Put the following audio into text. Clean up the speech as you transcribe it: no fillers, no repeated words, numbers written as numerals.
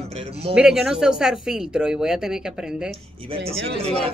Hermoso. Mire, yo no sé usar filtro y voy a tener que aprender. Y verte siempre.